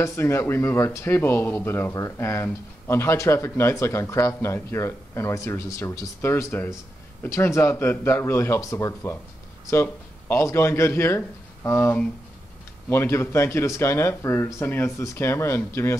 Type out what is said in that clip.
Suggesting that we move our table a little bit over, and on high traffic nights, like on craft night here at NYC Resistor, which is Thursdays, it turns out that that really helps the workflow. So all's going good here. Want to give a thank you to Skkynet for sending us this camera and giving us